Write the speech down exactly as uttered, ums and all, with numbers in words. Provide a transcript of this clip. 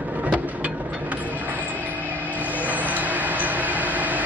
(no speech)